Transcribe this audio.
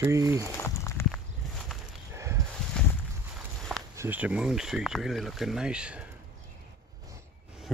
Tree. Sister Moon Street's really looking nice.